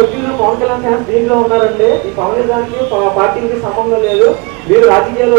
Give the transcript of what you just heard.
Pawan Kalyan fans దీంట్లో ఉన్నారండి. ఈ పవన్ కళ్యాణ్కి పార్టీకి సంబంధం లేదు. మీరు రాజకీయాలు.